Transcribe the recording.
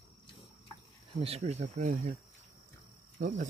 How many screws did I put in here? Oh, that's